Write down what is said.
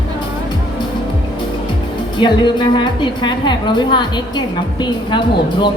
อย่าลืมนะฮะ ติดแฮชแท็กรวิภา X เก่งน้ำปิงครับผมรวม